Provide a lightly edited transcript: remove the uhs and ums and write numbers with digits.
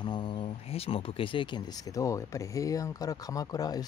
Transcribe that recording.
平氏も武家政権ですけど、やっぱり平安から鎌倉、要